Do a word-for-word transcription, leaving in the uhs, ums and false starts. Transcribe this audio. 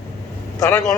তারা।